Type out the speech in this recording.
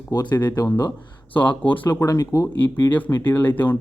Course ఏదైతే ఉందో, so ఆ కోర్సులో కూడా మీకు ఈ పీడిఎఫ్ మెటీరియల్ అయితే ఉంటుంది.